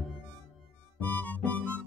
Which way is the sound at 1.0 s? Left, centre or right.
Left.